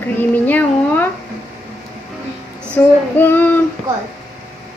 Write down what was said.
Creamy niya, oh. So, kung Call.